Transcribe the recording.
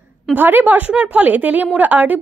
ভারী বর্ষণের ফলে তেলিয়ামুড়া আরডি।